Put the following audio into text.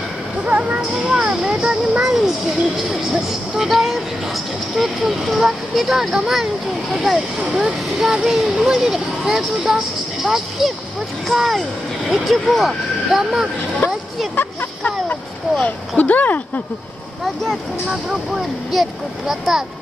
Туда нормально, это не маленькие. Туда, туда не только маленькие туда. Но туда видят, я туда больших пускают. И чего? Дома больших пускают сколько. Куда? На детку, на другую детку катать.